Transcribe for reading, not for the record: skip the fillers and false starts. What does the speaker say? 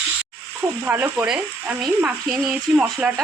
খুব ভালো করে আমি মাখিয়ে নিয়েছি মশলাটা।